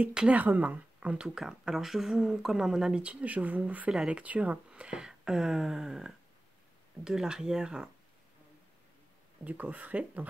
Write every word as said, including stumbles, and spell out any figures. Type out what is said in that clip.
Clairement, en tout cas. Alors, je vous, comme à mon habitude, je vous fais la lecture euh, de l'arrière du coffret. Donc,